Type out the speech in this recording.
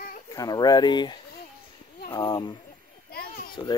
Kind of ready. So